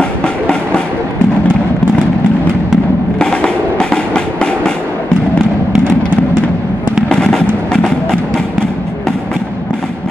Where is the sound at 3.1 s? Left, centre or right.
Centre.